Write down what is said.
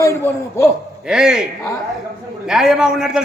வாங்கிட்டு போகணுமா போ. ஏய், நியாயமா உன்னிடத்தில்.